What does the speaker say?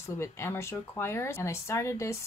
With amateur choirs, and I started this.